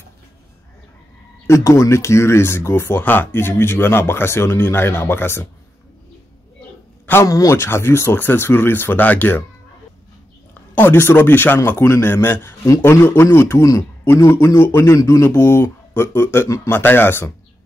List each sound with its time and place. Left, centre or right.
1.5 s speech: left
7.2 s speech: left
10.7 s speech: left